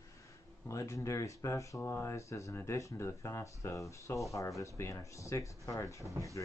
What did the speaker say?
Legendary Specialized, as an addition to the cost of Soul Harvest, banish 6 cards from your